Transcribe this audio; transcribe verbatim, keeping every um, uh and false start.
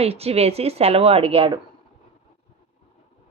ఇచ్చివేసి సెలవు అడిగాడు.